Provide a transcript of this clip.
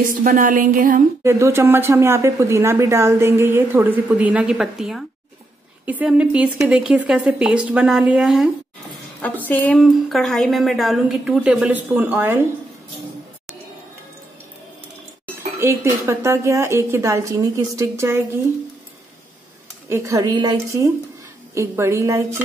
Paste बना लेंगे हम। ये 2 चम्मच हम यहाँ पे पुदीना भी डाल देंगे, ये थोड़ी सी पुदीना की पत्तियां। इसे हमने पीस के देखिए इसका ऐसे पेस्ट बना लिया है। अब सेम कढ़ाई में मैं डालूंगी 2 table spoon oil, एक तेजपत्ता गया, एक ही दालचीनी की स्टिक जाएगी, एक हरी इलायची, एक बड़ी इलायची।